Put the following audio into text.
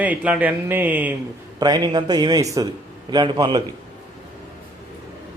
ఇట్లాంటి అన్ని ట్రైనింగ్ అంతా ఈమె ఇస్తుంది ఇలాంటి పనులకి.